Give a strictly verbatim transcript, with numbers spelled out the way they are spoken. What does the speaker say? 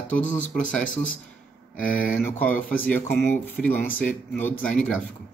Todos os processos é, no qual eu fazia como freelancer no design gráfico.